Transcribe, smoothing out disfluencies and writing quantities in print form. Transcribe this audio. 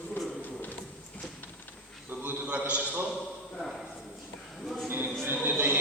Ви будете брати ще слово? Ні, вже не дає.